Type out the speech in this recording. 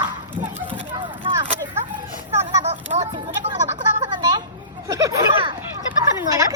정아, 거기 있어? 정아, 누가 너 지금 고개 뽑는 거 마크 닮았었는데. 협박하는 거예요?